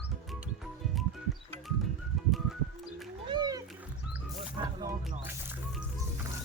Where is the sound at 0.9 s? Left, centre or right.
Centre.